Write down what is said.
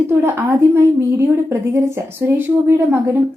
ആദ്യമായി മീഡിയയോട് പ്രതികരിച്ച സുരേഷ് ഗോപിയുടെ മകനും.